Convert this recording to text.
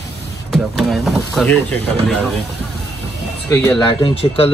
आपको मैं ये चेक कर लें। इसका ये लाइटिंग चेक कर।